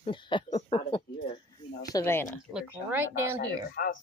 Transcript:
No. Just out of fear, you know, Savannah, look right down here.